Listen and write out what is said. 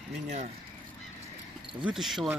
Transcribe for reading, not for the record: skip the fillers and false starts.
Меня вытащила.